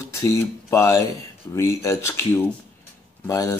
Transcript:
3 pi VH cube minus.